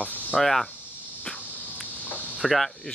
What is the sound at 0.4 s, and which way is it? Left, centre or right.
Speech, centre.